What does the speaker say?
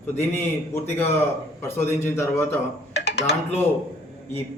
so దీన్ని పూర్తిగా పరిశోధించిన తర్వాత దాంట్లో ఈ